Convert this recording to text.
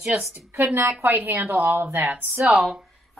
Just could not quite handle all of that. So